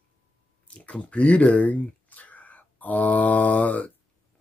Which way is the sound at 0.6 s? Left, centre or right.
Left.